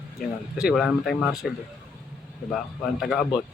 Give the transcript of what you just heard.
Ganun. Kasi wala naman tayong marshal eh. Diba? Walang taga-abot.